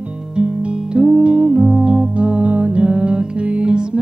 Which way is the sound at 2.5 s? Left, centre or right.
Right.